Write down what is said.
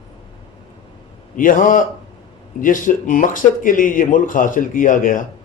यहाँ जिस मकसद के लिए ये मुल्क हासिल किया गया।